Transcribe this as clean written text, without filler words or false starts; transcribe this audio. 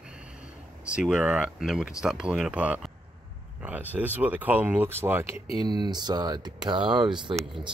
See where we're at, and then we can start pulling it apart. Right, so this is what the column looks like inside the car. Obviously you can